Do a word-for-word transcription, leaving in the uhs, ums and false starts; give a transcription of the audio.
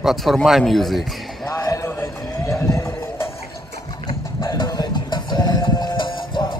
But for my music.